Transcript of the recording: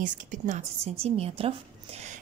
Миски 15 сантиметров.